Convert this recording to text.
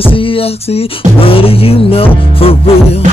See, I see, what do you know for real?